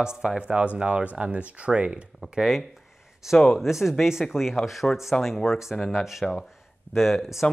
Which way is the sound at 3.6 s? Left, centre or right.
Centre.